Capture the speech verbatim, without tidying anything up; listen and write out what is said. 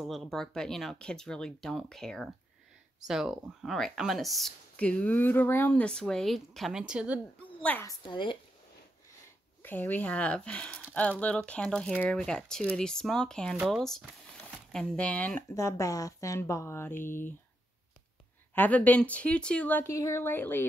A little broke, but you know, kids really don't care. So, all right, I'm gonna scoot around this way, come into the last of it. Okay, we have a little candle here. We got two of these small candles, and then the Bath and Body. Haven't been too, too lucky here lately.